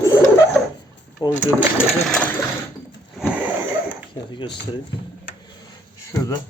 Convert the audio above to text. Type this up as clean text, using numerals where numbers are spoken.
Onun görüntüleri göstereyim. Şurada.